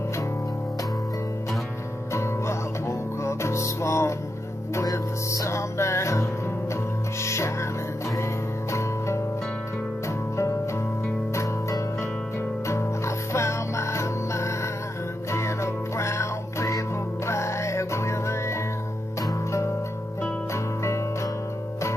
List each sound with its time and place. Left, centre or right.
2.1 s music: left
7.2 s music: left
8.7 s music: left
12.6 s music: left